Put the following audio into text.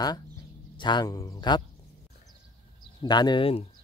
장갑. 나는.